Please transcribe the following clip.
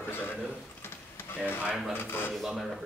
Representative, and I am running for the alumni